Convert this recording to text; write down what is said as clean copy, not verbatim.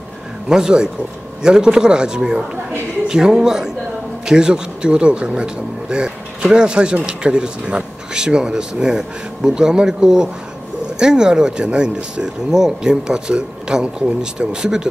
まずは行こう、やることから始めようと。基本は継続っていうことを考えてたもので、それが最初のきっかけですね。福島はですね、僕はあまりこう縁があるわけじゃないんですけれども、原発、炭鉱にしても全て。